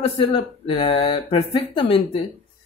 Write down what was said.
Hacerla perfectamente.